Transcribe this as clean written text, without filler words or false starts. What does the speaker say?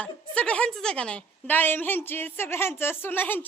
सगळं ह्यांचंच आहे का नाही? डाळिंब ह्यांची, सगळं ह्यांचं, सोनं ह्यांची.